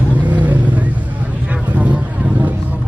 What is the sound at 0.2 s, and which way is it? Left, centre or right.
Vehicle, right.